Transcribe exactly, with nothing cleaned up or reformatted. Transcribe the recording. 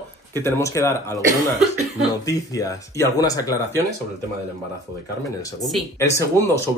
Que tenemos que dar algunas noticias y algunas aclaraciones sobre el tema del embarazo de Carmen, el segundo. Sí. El segundo sobre